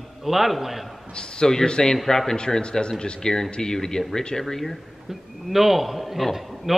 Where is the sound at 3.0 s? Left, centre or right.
Left.